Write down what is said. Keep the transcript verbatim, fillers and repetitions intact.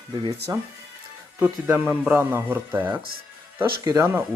Дивіться. Тут йде мембрана Gore-Tex та шкіряна.